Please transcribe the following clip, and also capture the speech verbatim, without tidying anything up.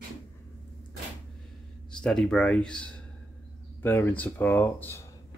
Steady brace, bearing support.